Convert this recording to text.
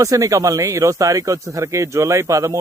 నమస్తే కమల్ని. ఈరోజు తారీఖు వచ్చేసరికి జూలై 13.